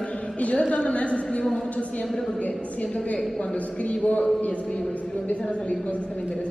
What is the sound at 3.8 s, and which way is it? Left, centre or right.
Speech, left.